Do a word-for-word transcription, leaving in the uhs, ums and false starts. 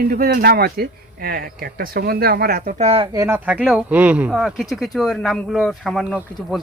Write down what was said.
Individual নাম আছে। Cactus সম্বন্ধে আমার এতটা এ না থাকলেও হুম হুম আহ, কিছু কিছু এর নামগুলো সামান্য কিছু বলতে।